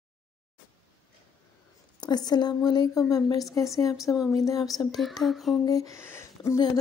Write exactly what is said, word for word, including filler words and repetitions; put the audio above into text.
अस्सलामुअलैकुम मेंबर्स, कैसे हैं आप सब? उम्मीद है आप सब ठीक ठाक होंगे।